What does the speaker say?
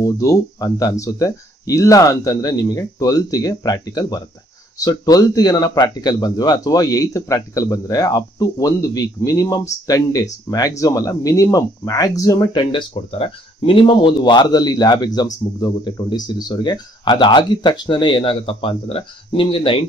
ಅಂತ ಅನ್ಸುತ್ತೆ. ಇಲ್ಲ ಅಂತಂದ್ರೆ ನಿಮಗೆ 12th practical ಬರುತ್ತೆ. ಸೊ 12th ಏನಾರ ಪ್ರಾಕ್ಟಿಕಲ್ ಬಂದ್ರೆ ಅಥವಾ 8th practical ಬಂದ್ರೆ ಅಪ್ ಟು ಒಂದು week, minimum 10 days, maximum ಅಲ್ಲ, minimum maximum 10 days ಕೊಡ್ತಾರೆ. ಮಿನಿಮಮ್ ಒಂದು ವಾರದಲ್ಲಿ ಲ್ಯಾಬ್ ಎಕ್ಸಾಮ್ಸ್ ಮುಗ್ದೋಗುತ್ತೆ 20 ಸೀರೀಸ್ ಅವರಿಗೆ. ಅದಾಗಿದ ತಕ್ಷಣನೇ ಏನಾಗುತ್ತಪ್ಪ ಅಂತಂದ್ರೆ ನಿಮ್ಗೆ 9.